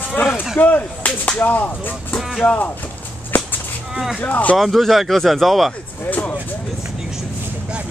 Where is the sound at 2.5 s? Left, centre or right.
Left.